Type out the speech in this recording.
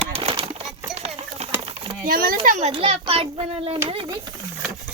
या मला समजलं, पाट बनवलाय ना दीदी.